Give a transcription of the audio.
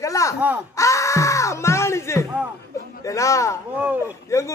அம்மானுச்சு. ஏன்னா எங்க.